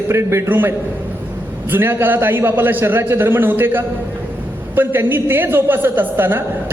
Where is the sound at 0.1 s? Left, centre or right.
Right.